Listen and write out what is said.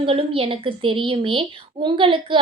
எனக்கு தெரியுமே. உங்களுக்கு.